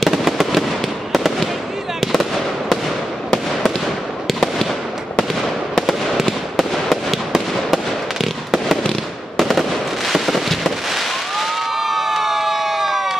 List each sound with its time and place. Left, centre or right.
0.0 s fireworks: centre
3.8 s fireworks: centre
9.4 s fireworks: centre